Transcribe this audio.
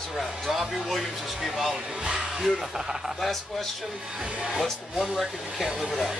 Around. Robbie Williams' Escapology. Beautiful. Last question. What's the one record you can't live without?